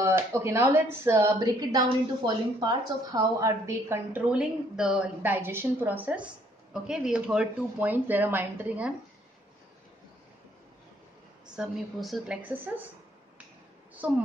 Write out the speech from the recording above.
Okay, now let's break it down into following parts of how are they controlling the digestion process. Okay, we have heard 2 points. There are myenteric and submucosal plexuses. So